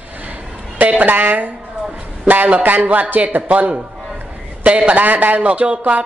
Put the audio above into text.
ទេពតាដែលមកកាន់វត្តចេតពុន ទេពតាដែលមកចូលកល។